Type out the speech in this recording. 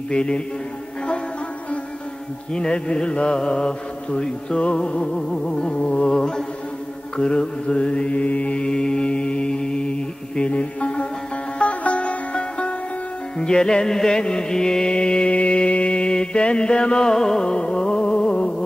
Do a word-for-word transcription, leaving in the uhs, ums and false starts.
Belim. Yine bir laf duydum, kırıldı belim. Gelenden gidenden o.